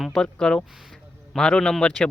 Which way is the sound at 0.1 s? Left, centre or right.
Centre.